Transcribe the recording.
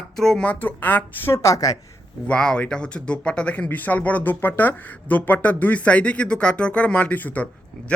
মাত্র মাত্র 800 টাকায়। ওয়াও, এটা হচ্ছে দোপাট্টা দেখেন, বিশাল বড় দোপাট্টা। দোপাট্টা দুই সাইডে কিন্তু কাটওয়ার্ক করা মাল্টি সুতোর।